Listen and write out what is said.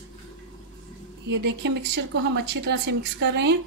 ये देखिए मिक्सचर को हम अच्छी तरह से मिक्स कर रहे हैं।